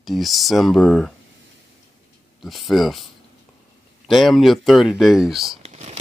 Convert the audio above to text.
December the 5th. Damn near 30 days.